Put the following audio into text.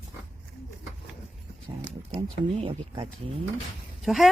자, 일단 정리 여기까지. 저 하얀.